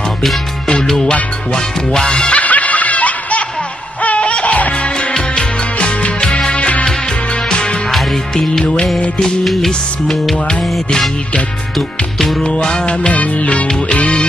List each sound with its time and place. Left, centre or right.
0.8 s music: centre
2.3 s music: left
4.2 s music: left
6.2 s music: left
6.5 s music: left
7.9 s music: centre
9.4 s music: centre
12.2 s music: centre
12.4 s music: left
13.1 s music: left